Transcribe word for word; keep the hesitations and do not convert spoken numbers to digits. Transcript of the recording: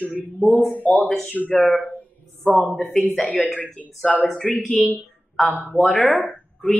To remove all the sugar from the things that you are drinking. So I was drinking um, water, green.